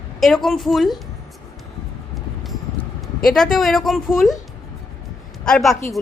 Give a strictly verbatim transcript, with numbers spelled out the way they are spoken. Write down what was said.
এরকম ফুল, এটাতেও এরকম ফুল, আর বাকিগুলো।